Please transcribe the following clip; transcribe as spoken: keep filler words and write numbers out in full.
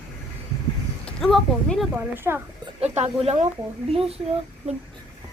Tatlo ako, nilabanan siya. Nagtago lang ako. Hindi siya, nag,